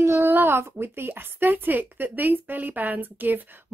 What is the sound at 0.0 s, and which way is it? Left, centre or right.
A woman's voice, right.